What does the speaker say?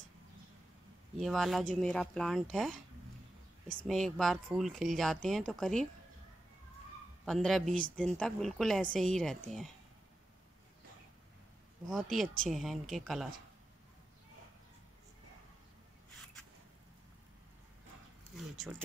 ये वाला जो मेरा प्लांट है, इसमें एक बार फूल खिल जाते हैं तो करीब 15-20 दिन तक बिल्कुल ऐसे ही रहते हैं। बहुत ही अच्छे हैं इनके कलर। ये छोटे।